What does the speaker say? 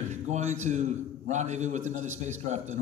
Going to rendezvous with another spacecraft in